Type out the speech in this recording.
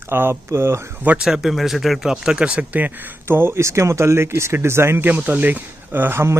आप व्हाट्सएप पे मेरे से डायरेक्ट राब्ता कर सकते हैं। तो इसके मुतल्लिक, इसके डिज़ाइन के मुतल्लिक हम।